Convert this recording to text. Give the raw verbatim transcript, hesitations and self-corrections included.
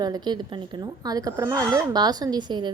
வரைக்கும் இது பண்ணிக்கணும். அதுக்கப்புறமா வந்து பாசுந்தி செய்கிறது.